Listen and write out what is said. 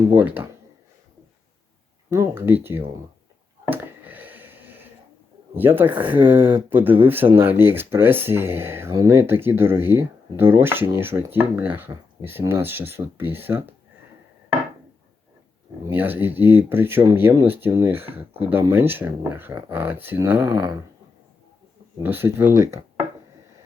Вольта. Ну, літієвому. Я так подивився на Аліекспресі, вони такі дорогі, дорожчі, ніж оті, бляха, 18650. І причому ємності в них куди менше, бляха, а ціна досить велика.